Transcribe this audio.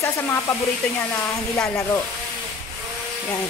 Isa sa mga paborito niya na nilalaro. Yan.